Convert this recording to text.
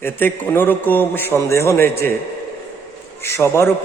এতে কোনোরকম সন্দেহ নেই যে সবার।